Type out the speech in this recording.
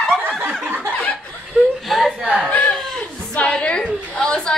What is that? Spider. Oh, sorry.